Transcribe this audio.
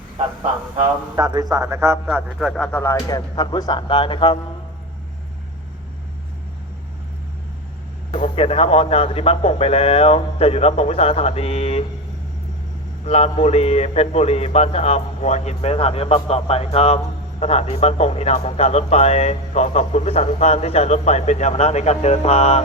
กันสั่งครับการโดยสารนะครับก็อาจจะเกิดอันตรายแก่ท่านผู้โดยสารได้นะครับ67นะครับออกจากสถานีบ้านโป่งไปแล้ว จะอยู่รับตรงวิสารสถานี ลานบุรี เพชรบุรี บ้านชะอำหัวหินเป็นสถานีลำดับต่อไปครับ สถานีบ้านโป่งในนามของการรถไฟขอขอบคุณผู้โดยสารทุกท่านที่ใช้รถไฟเป็นยานพาหนะในการเดินทาง